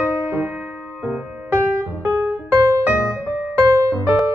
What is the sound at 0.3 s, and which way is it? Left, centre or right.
Music, right.